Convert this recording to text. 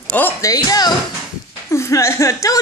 Oh, there you go. I told